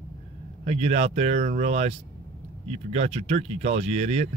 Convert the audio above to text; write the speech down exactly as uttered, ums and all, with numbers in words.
I get out there and realize you forgot your turkey calls, you idiot.